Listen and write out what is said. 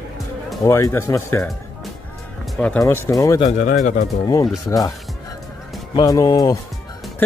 お会いいたしまして、まあ楽しく飲めたんじゃないかなと思うんですが、まあ。